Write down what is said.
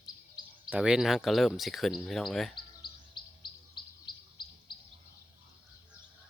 ตะเว็นหั้นก็เริ่มสิขึ้นพี่น้องเอ้ย